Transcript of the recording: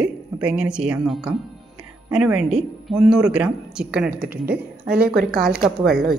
അപ്പോൾ എങ്ങനെ ചെയ്യാൻ നോക്കാം. അതിനുവേണ്ടി 300 ഗ്രാം ചിക്കൻ എടുത്തിട്ടുണ്ട്. അതിലേക്കൊരു 1/4 കപ്പ് വെള്ളം.